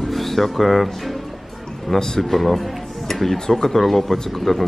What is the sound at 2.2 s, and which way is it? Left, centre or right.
Speech, centre.